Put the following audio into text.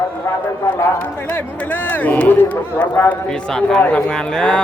ไปเลยหมุนไปเลย ปีศาจหางทำงานแล้ว